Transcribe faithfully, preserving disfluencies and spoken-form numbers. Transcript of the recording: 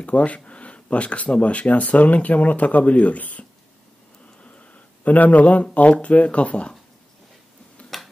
Var. Başkasına başka. Yani sarınınkine buna takabiliyoruz. Önemli olan alt ve kafa.